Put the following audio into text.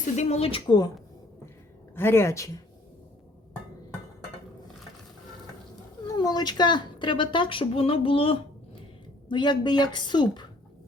Сюди молочко гаряче. Ну, молочка треба так, щоб воно було, ну, якби як суп.